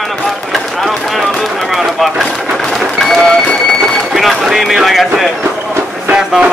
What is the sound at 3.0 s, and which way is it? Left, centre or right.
Speech, centre.